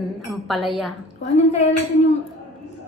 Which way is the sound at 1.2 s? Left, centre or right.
Left.